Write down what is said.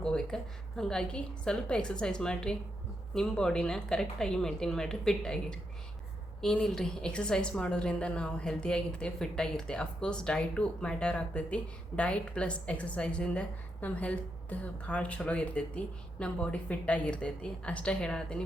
ಹೋಗ್ಬೇಕು. ಹಾಗಾಗಿ ಸ್ವಲ್ಪ ಎಕ್ಸಸೈಸ್ ಮಾಡಿರಿ, ನಿಮ್ಮ ಬಾಡಿನ ಕರೆಕ್ಟಾಗಿ ಮೇಂಟೈನ್ ಮಾಡಿರಿ, ಫಿಟ್ಟಾಗಿರಿ. ಏನಿಲ್ಲ ರೀ, ಎಕ್ಸಸೈಸ್ ಮಾಡೋದ್ರಿಂದ ನಾವು ಹೆಲ್ದಿಯಾಗಿರ್ತೇವೆ, ಫಿಟ್ಟಾಗಿರ್ತೇವೆ. Of course diet matter ಆಗ್ತೈತಿ. ಡಯಟ್ ಪ್ಲಸ್ ಎಕ್ಸಸೈಸಿಂದ ನಮ್ಮ ಹೆಲ್ತ್ ಭಾಳ ಚಲೋ ಇರ್ತೈತಿ, ನಮ್ಮ ಬಾಡಿ ಫಿಟ್ಟಾಗಿರ್ತೈತಿ. ಅಷ್ಟೇ ಹೇಳತ್ತೀನಿ.